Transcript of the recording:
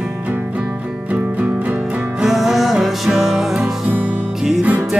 Hush, hush, keep it down.